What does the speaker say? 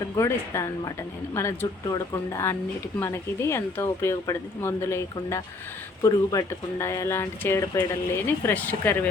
కూడా ఇస్తాను అనమాట నేను. మన జుట్టు ఊడకుండా అన్నిటికి మనకి ఇది ఎంతో ఉపయోగపడుతుంది. మందు లేకుండా, పురుగు పట్టకుండా, ఎలాంటి చీడపీడలు లేని ఫ్రెష్.